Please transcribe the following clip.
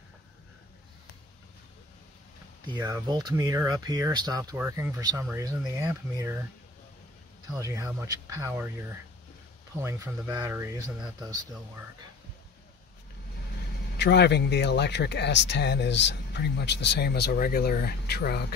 The voltmeter up here stopped working for some reason. The ampmeter tells you how much power you're pulling from the batteries, and that does still work. Driving the electric S10 is pretty much the same as a regular truck.